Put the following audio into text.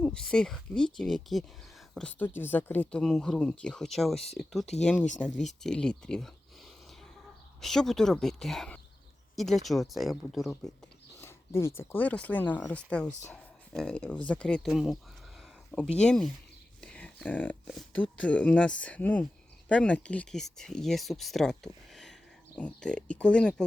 Всіх квітів, які ростуть в закритому ґрунті, хоча ось тут ємність на 200 літрів. Що буду робити? І для чого це я буду робити? Дивіться, коли рослина росте ось в закритому об'ємі, тут у нас, ну, певна кількість є субстрату. От, і коли ми